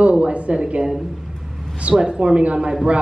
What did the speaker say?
I said again, sweat forming on my brow.